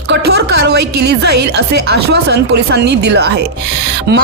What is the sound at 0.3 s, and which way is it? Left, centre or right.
A woman's voice, right.